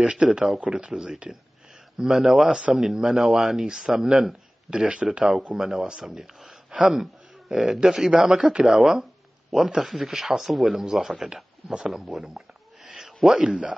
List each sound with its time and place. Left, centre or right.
0.0 s speech: right
0.6 s speech: right
2.0 s speech: centre
3.9 s speech: centre
4.6 s speech: right
5.5 s speech: centre
9.8 s speech: centre
12.2 s a sound: right
13.4 s speech: right